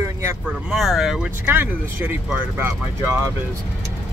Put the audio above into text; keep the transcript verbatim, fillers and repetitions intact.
Doing yet for tomorrow, which kind of the shitty part about my job is.